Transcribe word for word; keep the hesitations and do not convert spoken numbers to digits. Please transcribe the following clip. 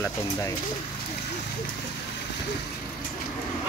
Latunday.